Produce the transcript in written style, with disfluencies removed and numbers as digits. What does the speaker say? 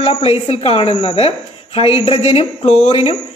പ്ലേസിൽ കാണുന്നത് ഹൈഡ്രജനും ക്ലോറിനും.